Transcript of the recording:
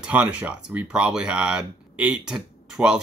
Ton of shots. We probably had 8 to 12